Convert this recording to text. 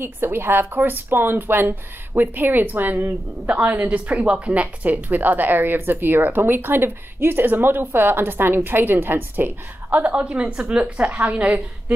Peaks that we have correspond with periods when the island is pretty well connected with other areas of Europe, and we've kind of used it as a model for understanding trade intensity. Other arguments have looked at how, you know,